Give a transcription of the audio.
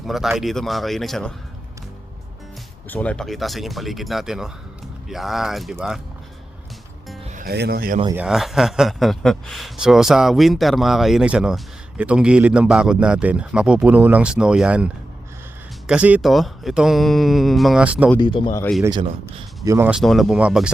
Muna tayo dito, mga kainags, ano. Gusto ko lang ipakita sa inyo yung paligid natin, no. Yan, di ba? Ayun, oh, yan, oh, yan. So sa winter, mga kainags, ano, itong gilid ng bakod natin, mapupuno ng snow yan. Kasi itong mga snow dito, mga kainags, ano, yung mga snow na bumabagsak.